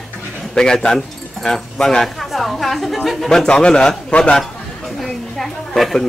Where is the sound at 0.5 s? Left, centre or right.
Centre.